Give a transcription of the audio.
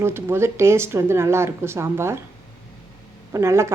ஊற்றும் போது டேஸ்ட் வந்து நல்லாயிருக்கும் சாம்பார். இப்போ நல்லா.